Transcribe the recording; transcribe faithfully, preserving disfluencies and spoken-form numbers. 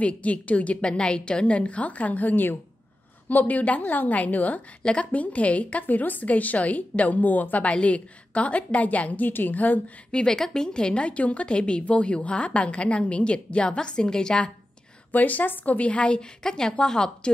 Việc diệt trừ dịch bệnh này trở nên khó khăn hơn nhiều. Một điều đáng lo ngại nữa là các biến thể các virus gây sởi, đậu mùa và bại liệt có ít đa dạng di truyền hơn, vì vậy các biến thể nói chung có thể bị vô hiệu hóa bằng khả năng miễn dịch do vaccine gây ra. Với SARS-xê o vê hai, các nhà khoa học chưa.